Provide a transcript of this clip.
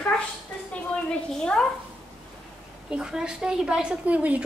Crashed this thing over here. He crashed it. He basically was.